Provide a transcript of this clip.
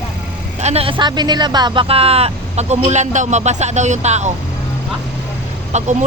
Ano, sabi nila ba, baka pag umulan daw, mabasa daw yung tao. Ha? Pag umulan.